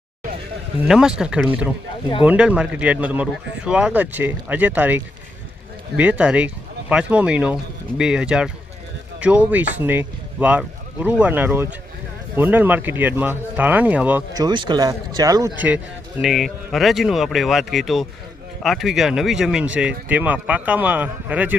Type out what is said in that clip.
નમસ્કાર ખેડૂત મિત્રો, ગોંડલ માર્કેટ યાર્ડમાં તમારું સ્વાગત છે. આજે તારીખ 2 તારીખ, પાંચમો મહિનો 2024ને વાર ગુરુવારના રોજ ગોંડલ માર્કેટ યાર્ડમાં ધાણાની આવક 24 કલાક ચાલુ જ છે ને હરાજીનું આપણે વાત કરીએ તો 8 વીઘા નવી જમીન છે, તેમાં પાકામાં હરાજી.